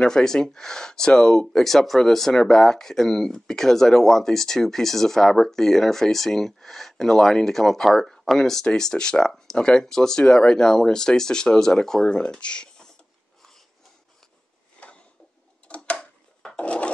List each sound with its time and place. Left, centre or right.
0.0 s speech: centre
15.7 s a sound: left
16.5 s wood: left